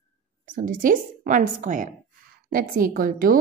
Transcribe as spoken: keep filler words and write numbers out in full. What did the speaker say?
So this is one square. That's equal to.